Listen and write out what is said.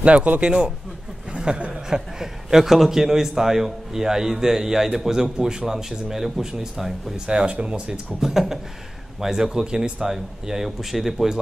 Não, eu coloquei no style. E aí depois eu puxo lá no XML, eu puxo no style. Por isso, eu acho que eu não mostrei, desculpa. Mas eu coloquei no style. E aí eu puxei depois lá.